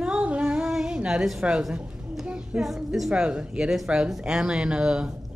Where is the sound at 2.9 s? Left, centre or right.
Centre.